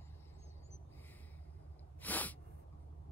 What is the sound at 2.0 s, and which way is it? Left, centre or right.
Sneeze, centre.